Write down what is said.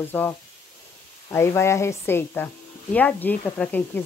Ó. Aí vai a receita. E a dica para quem quiser.